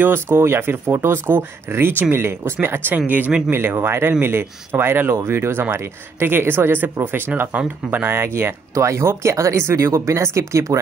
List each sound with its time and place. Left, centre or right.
0.0 s speech: right
3.4 s speech: right
8.7 s speech: right